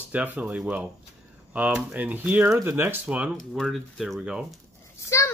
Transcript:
Definitely will. And here, the next one, there we go. Some.